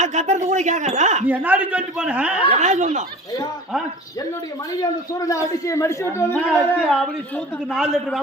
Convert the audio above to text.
கத்துறது கூட கேட்காதா? நீ என்னாடி சொல்லிட்டு போன? என்ன சொன்னான்? ஐயா, என்னுடைய மனைவி அந்த சூரனை அடிச்சு மடிச்சு விட்டு என்ன அடி, அப்படி சூத்துக்கு 4 லிட்டர்.